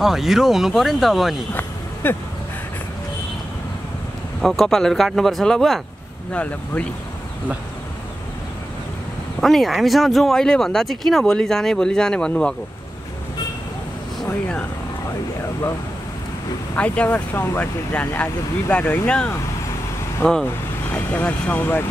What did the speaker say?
Hero हुनु पर्यो नि त अब अनि। अब कपालहरू काट्नुपर्छ ल बुवा। ल ल भोलि। ल। अनि हामीसँग जाउँ अहिले भन्दा चाहिँ किन भोलि जाने भोलि जाने भन्नुभएको? होइन, अहिले अब आइतबार सोमबारतिर जाने, आज बिहिबार होइन। आइतबार सोमबार।